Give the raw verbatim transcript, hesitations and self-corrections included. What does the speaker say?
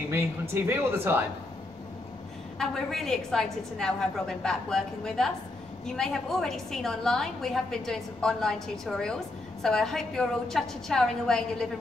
Me on T V all the time. And we're really excited to now have Robin back working with us. You may have already seen online, we have been doing some online tutorials, so I hope you're all cha-cha-charing away in your living